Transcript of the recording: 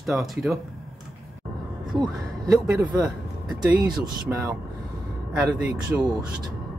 Started up. A little bit of a diesel smell out of the exhaust.